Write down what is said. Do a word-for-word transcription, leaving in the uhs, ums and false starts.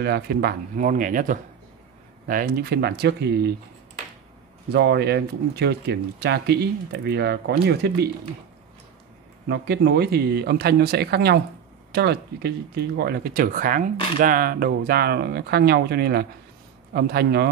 Là phiên bản ngon nghẻ nhất rồi. Đấy, những phiên bản trước thì do thì em cũng chưa kiểm tra kỹ, tại vì là có nhiều thiết bị nó kết nối thì âm thanh nó sẽ khác nhau, chắc là cái cái gọi là cái trở kháng ra đầu ra nó khác nhau, cho nên là âm thanh nó.